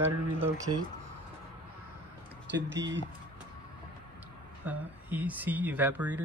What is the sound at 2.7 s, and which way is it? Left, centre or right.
Speech, right.